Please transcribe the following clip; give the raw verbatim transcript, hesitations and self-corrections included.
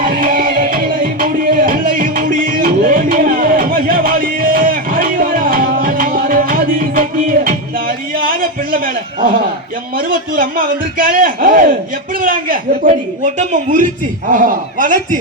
பிள்ளை முடிய பிள்ளை முடிய மகவாளியே. ஆடி வரா ஆடி வரா ஆதிசக்தியே. இந்த அறியாத பிள்ளை மேல என் மருவத்தூர் அம்மா வந்திருக்காளே, எப்படி வராங்க? எப்படி? உடம்ப முறிச்சு வளைச்சு.